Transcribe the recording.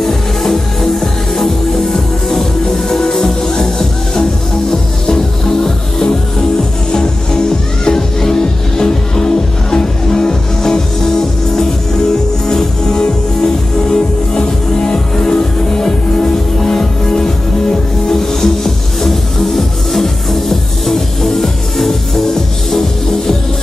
(no speech)